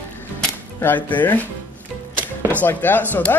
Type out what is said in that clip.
Right there. Just like that. So that